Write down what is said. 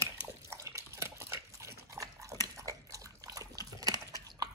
(no speech)